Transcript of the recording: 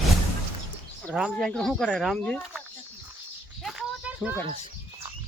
રામજી અહીં શું કરે? રામજી શું કરે છે?